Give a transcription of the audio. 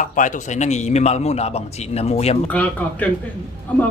Pai tawh kisai nang i mimal muhna bangci na mu hiam? Galkapten pen amau